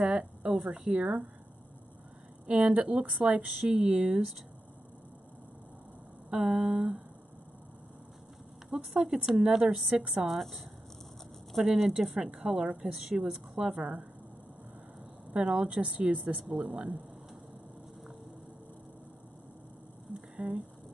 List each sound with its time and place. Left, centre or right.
0.0 s a sound: right
0.7 s speech: right
2.4 s speech: right
3.6 s a woman's voice: centre
6.3 s a woman's voice: centre
8.7 s a woman's voice: centre
10.2 s speech: centre
12.1 s a woman's voice: right
15.3 s speech: right
16.4 s speech: centre
20.3 s speech: right